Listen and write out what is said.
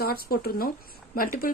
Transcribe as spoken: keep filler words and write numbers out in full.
Shorts போட்டிருந்தோம். Multiple.